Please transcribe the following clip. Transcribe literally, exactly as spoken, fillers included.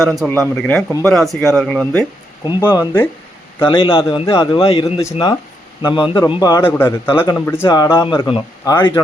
சொல்லாமல் இருக்கிறேன். கும்பராசிக்காரர்கள் வந்து கும்பம் வந்து தலையில் அது வந்து அதுவாக இருந்துச்சுன்னா நம்ம வந்து ரொம்ப ஆடக்கூடாது. தலைக்கணம் பிடிச்சி ஆடாமல் இருக்கணும். ஆடிட்டோம்.